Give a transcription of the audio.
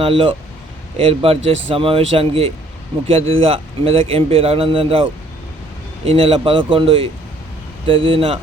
హాల్లో ఏర్పాటు చేసిన సమావేశానికి ముఖ్య అతిథిగా మెదక్ ఎంపీ రఘునందన్ రావు ఈ నెల 11 తేదీన.